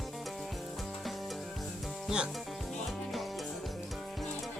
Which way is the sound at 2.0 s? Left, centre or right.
Right.